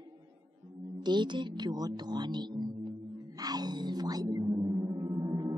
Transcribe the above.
Dette gjorde dronningen meget vred.